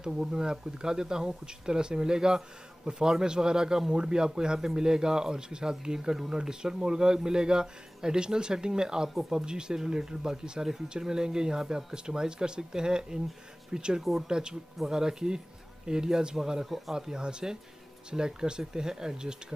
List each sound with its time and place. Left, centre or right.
0.0 s speech: centre
14.0 s speech: centre
14.3 s speech: centre
16.6 s speech: centre
16.9 s speech: centre